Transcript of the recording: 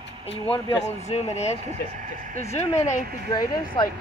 And you want to be able to zoom it in, because the zoom in ain't the greatest.